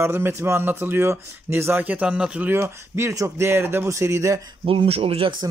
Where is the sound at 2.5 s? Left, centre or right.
Right.